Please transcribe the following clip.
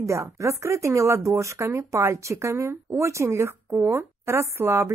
Раскрытыми ладошками, пальчиками очень легко, расслабленно.